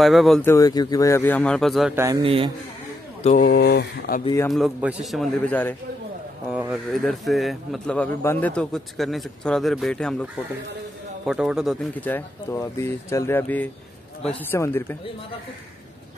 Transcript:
Bye bye बोलते हुए, क्योंकि भाई अभी हमारे पास ज़्यादा टाइम नहीं है। तो अभी हम लोग वशिष्ठ मंदिर पे जा रहे हैं और इधर से मतलब अभी बंद है तो कुछ कर नहीं सकते, थोड़ा देर बैठे हम लोग, फोटो वोटो दो तीन खिंचाए। तो अभी चल रहे अभी वशिष्ठ मंदिर पे।